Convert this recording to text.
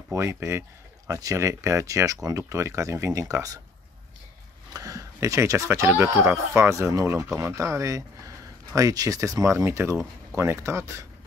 Înapoi pe aceiași conductori care îmi vin din casă. Deci aici se face legătura fază nul împământare. Aici este smart meterul conectat.